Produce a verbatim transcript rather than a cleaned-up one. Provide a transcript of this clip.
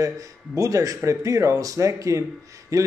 budeš prepirao s nekim ili